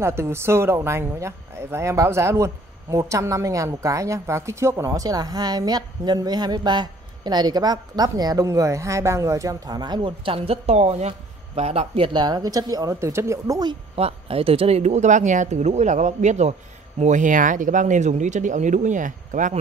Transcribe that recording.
Là từ xơ đậu nành thôi nhá. Đấy, và em báo giá luôn 150.000 một cái nhá. Và kích thước của nó sẽ là 2m nhân với 2m3. Cái này thì các bác đắp nhà đông người, 2-3 người cho em thoải mái luôn, chăn rất to nhá. Và đặc biệt là cái chất liệu nó từ chất liệu đũi các bạn. Đấy, từ chất liệu đũi các bác nghe, từ đũi là các bác biết rồi. Mùa hè ấy, thì các bác nên dùng những chất liệu như đũi này các bác.